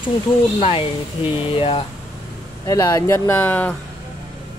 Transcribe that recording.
Trung thu này thì đây là nhân.